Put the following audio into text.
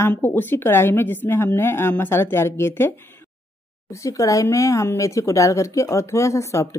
हमको उसी कढ़ाई में जिसमें हमने मसाले तैयार किए थे उसी कढ़ाई में हम मेथी को डाल करके और थोड़ा सा सॉफ्ट।